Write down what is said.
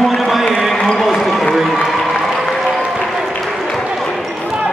By Yang, almost a three.